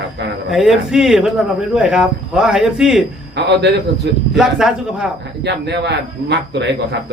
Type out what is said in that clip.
ให้ FC เพิ่นลำดับเรื่อยๆครับ ขอให้ FC เอาเดี๋ยว รักษาสุขภาพ ย้ำแน่ว่ามักตัวไหนก่อนครับ